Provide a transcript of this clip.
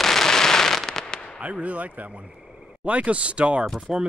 I really like that one. Like a star, performance.